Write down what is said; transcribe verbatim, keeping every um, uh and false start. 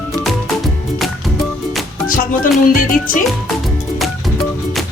স্বাদ মতো নুন দিয়ে দিচ্ছি।